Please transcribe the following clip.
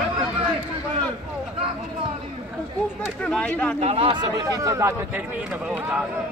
Cum dai pe Da, da, dar lasă-mă că odată, termină, bă, odată.